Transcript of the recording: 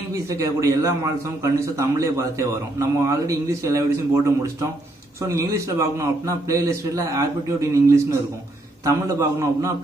டிஎன்பிஎஸ்சியில் கேட்கக்கூடிய எல்லா மாடல்ஸும் கண்டிப்பாக தமிழே பார்த்தே வரும். நம்ம ஆல்ரெடி இங்கிலீஷ் எல்லா வீடியோஸும் போட்டு முடிச்சிட்டோம். ஸோ நீங்கள் இங்கிலீஷில் பார்க்கணும் அப்படின்னா பிளேலிஸ்ட்டில் ஆப்டிடியூட் இன் இங்கிலீஷ்னு இருக்கும். தமிழில் பார்க்கணும் அப்படின்னா.